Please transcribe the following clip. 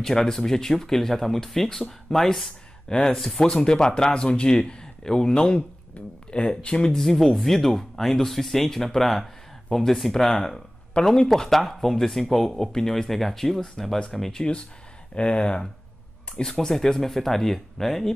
Tirar desse objetivo, porque ele já está muito fixo, mas se fosse um tempo atrás onde eu não tinha me desenvolvido ainda o suficiente, né, para, vamos dizer assim, para não me importar, vamos dizer assim, com opiniões negativas, né, basicamente isso, isso com certeza me afetaria, né? E